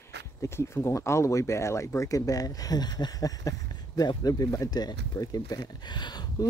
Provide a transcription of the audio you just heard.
To keep from going all the way bad, like Breaking Bad. That would have been my dad, Breaking Bad.